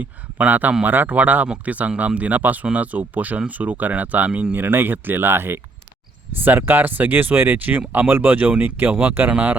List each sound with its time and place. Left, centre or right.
0.0 s speech: right